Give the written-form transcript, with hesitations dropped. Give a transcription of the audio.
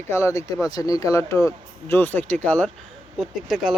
Colour দেখতে পাচ্ছেন, এই কালারটা জোস একটি কালার। প্রত্যেকটা কালার।